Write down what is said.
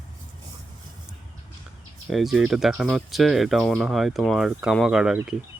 এই যে এটা দেখানো হচ্ছে, এটা মনে হয় তোমার কামাগার আর কি।